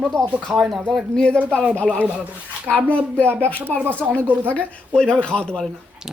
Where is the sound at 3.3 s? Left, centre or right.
Right.